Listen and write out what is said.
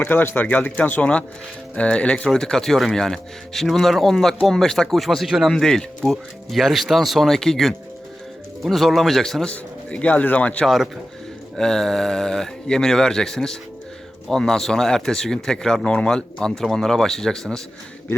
Arkadaşlar, geldikten sonra elektroliti katıyorum yani. Şimdi bunların 10 dakika 15 dakika uçması hiç önemli değil. Bu yarıştan sonraki gün. Bunu zorlamayacaksınız. Geldiği zaman çağırıp yemini vereceksiniz. Ondan sonra ertesi gün tekrar normal antrenmanlara başlayacaksınız. Bir